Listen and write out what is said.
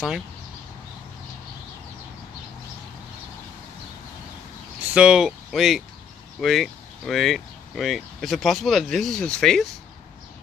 Time. So, wait, wait, wait, wait. Is it possible that this is his face?